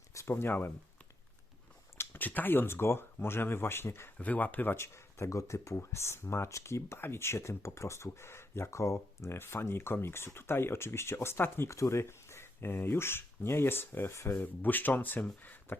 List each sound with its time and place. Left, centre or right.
0.1 s a sound: left
2.0 s speech: left
4.2 s speech: left
4.8 s speech: left
14.3 s speech: left